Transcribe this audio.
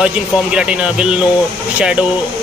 Virgin form Giratina will no shadow.